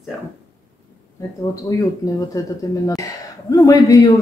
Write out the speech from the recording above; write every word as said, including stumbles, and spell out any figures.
Это вот уютный вот этот именно. Ну, maybe you.